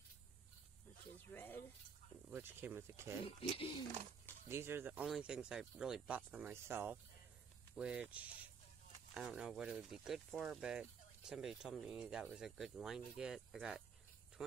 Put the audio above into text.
Which is red. Which came with the kit. These are the only things I really bought for myself, which I don't know what it would be good for, but somebody told me that was a good line to get. I got